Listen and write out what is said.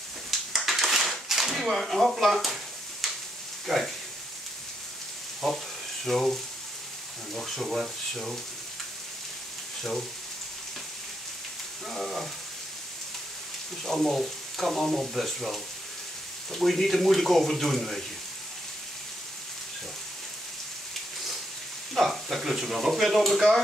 Hier, hopla. Kijk. Hop, zo. En nog zo wat, zo. Zo. Ah, dat is allemaal, kan allemaal best wel. Daar moet je niet te moeilijk over doen, weet je. Zo. Nou, dat klutsen we dan ook weer door elkaar.